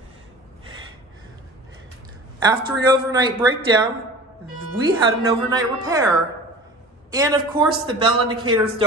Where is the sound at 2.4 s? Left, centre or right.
Centre.